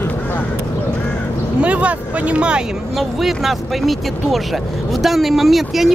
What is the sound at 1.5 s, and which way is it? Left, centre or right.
Speech, right.